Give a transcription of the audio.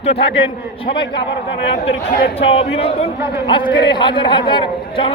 থাকেন। সবাইকে আবারও জানাই আন্তরিক শুভেচ্ছা ও অভিনন্দন। আজকের এই হাজার হাজার।